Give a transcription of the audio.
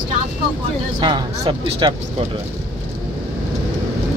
Staff का quarters. हाँ, सब स्टाफ क्वार्टर है।